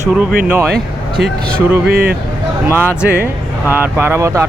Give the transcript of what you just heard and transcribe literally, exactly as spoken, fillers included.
সুরভি নয়, ঠিক সুরভির মাঝে আর পারাবত।